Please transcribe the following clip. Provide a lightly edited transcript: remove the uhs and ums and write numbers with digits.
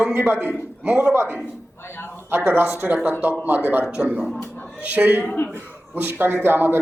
জঙ্গিবাদী, মৌলবাদী একটা রাষ্ট্রের একটা তকমা দেবার জন্য। সেই উস্কানিতে আমাদের।